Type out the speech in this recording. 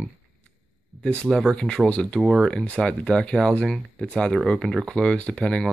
This lever controls a door inside the deck housing that's either opened or closed depending on